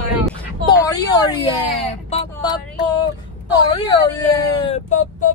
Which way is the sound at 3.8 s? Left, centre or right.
Centre.